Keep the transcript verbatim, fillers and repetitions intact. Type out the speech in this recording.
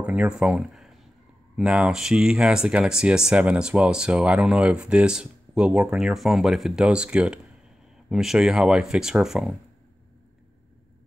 On your phone. Now she has the Galaxy S seven as well, so I don't know if this will work on your phone, but if it does, good. Let me show you how I fix her phone.